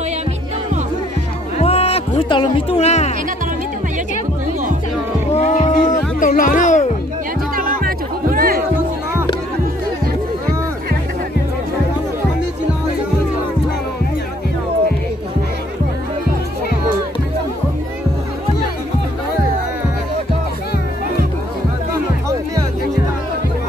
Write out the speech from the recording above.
Ua, kuv tau los me tub na. Kuv tau los na.